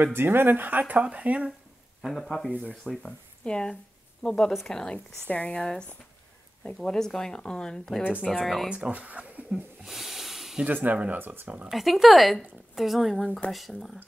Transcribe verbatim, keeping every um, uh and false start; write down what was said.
Demon and hi, Cop Hannah. And the puppies are sleeping. Yeah. Well, Bubba's kind of like staring at us. Like, what is going on? Play with me He just doesn't know already. what's going on. He just never knows what's going on. I think that there's only one question left.